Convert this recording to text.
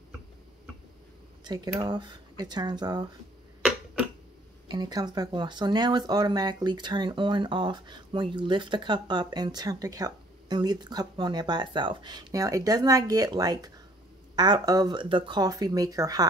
Take it off, it turns off, and it comes back on. So now it's automatically turning on and off when you lift the cup up and turn the cup and leave the cup on there by itself. Now it does not get like out of the coffee maker hot.